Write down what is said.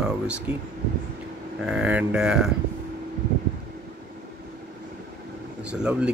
Whiskey, and it's a lovely